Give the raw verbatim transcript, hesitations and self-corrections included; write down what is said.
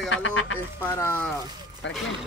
Regalo es para... ¿Para quién?